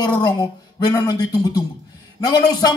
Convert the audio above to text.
Vakarorogo vei na noda itubutubu. Na gauna au sa